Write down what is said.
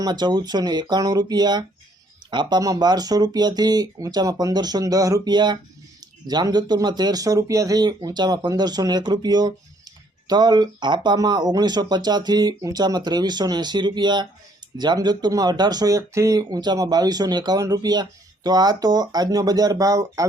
1491 રૂપિયા, હાપામાં 1200 રૂપિયાથી ઊંચામાં 1510 રૂપિયા, જામજોધપુરમાં 1300 રૂપિયાથી ઊંચામાં 1501 રૂપિયો. તલ હાપામાં 1950થી ઊંચામાં 2380 રૂપિયા, જામજોધપુરમાં 1801થી ઊંચામાં 2251 રૂપિયા. તો આ તો આજનો બજાર ભાવ.